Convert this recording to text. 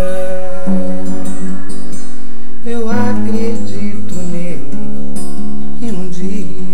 Eu acredito nele e num dia.